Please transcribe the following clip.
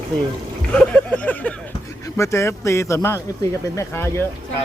FC มาเจอ FC ส่วนมาก FC จะเป็นแม่ค้าเยอะ